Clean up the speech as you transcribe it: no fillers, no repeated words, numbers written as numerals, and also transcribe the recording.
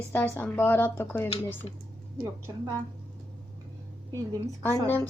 İstersen baharat da koyabilirsin. Yok canım, ben bildiğimiz kısa. Annem.